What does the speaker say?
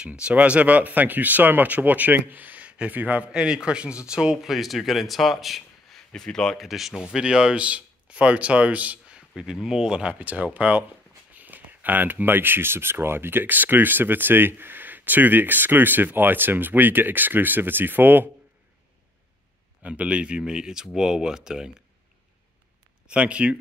So as ever, thank you so much for watching. If you have any questions at all, please do get in touch. If you'd like additional videos, photos, we'd be more than happy to help out. And make sure you subscribe. You get exclusivity to the exclusive items we get exclusivity for. And believe you me, it's well worth doing. Thank you.